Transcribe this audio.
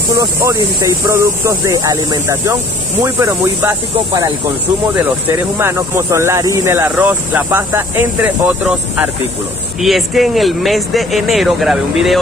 O 16 productos de alimentación muy pero muy básico para el consumo de los seres humanos, como son la harina, el arroz, la pasta, entre otros artículos. Y es que en el mes de enero grabé un video.